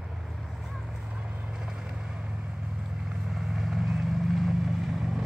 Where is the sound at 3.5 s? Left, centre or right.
Centre.